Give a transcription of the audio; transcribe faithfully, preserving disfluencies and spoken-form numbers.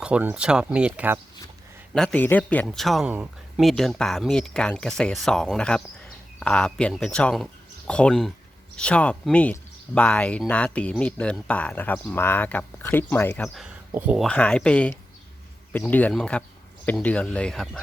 คนชอบมีดครับ นาตีได้เปลี่ยนช่องมีดเดินป่ามีดการเกษตรสองนะครับ เปลี่ยนเป็นช่องคนชอบมีดบายนาตีมีดเดินป่านะครับ มากับคลิปใหม่ครับโอ้โหหายไป เป็นเดือนมั้งครับเป็นเดือนเลยครับ